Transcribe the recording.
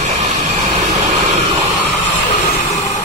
(no speech)